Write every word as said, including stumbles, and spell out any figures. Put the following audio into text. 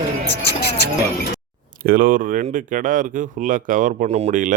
இதில் ஒரு ரெண்டு கிடா இருக்குது, ஃபுல்லாக கவர் பண்ண முடியல.